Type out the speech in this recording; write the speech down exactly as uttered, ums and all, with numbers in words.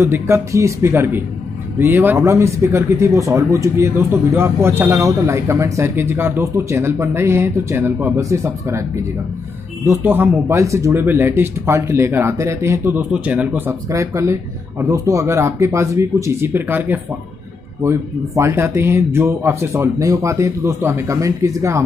दिक्कत थी स्पीकर की, तो ये प्रॉब्लम स्पीकर की थी वो सॉल्व हो चुकी है। दोस्तों वीडियो आपको अच्छा लगा हो तो like comment share कीजिएगा और दोस्तों चैनल पर नए हैं तो चैनल को अवश्य सब्सक्राइब कीजिएगा। दोस्तों हम मोबाइल से जुड़े हुए लेटेस्ट फॉल्ट लेकर आते रहते हैं, तो दोस्तों चैनल को सब्सक्राइब कर ले। और दोस्तों अगर आपके पास भी कुछ इसी प्रकार के कोई फॉल्ट आते हैं जो आपसे सॉल्व नहीं हो पाते हैं तो दोस्तों हमें कमेंट कीजिएगा।